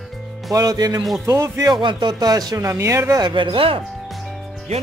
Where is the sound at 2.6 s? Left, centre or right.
Right.